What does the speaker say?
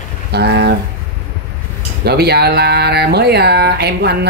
À, rồi bây giờ là mới em của anh.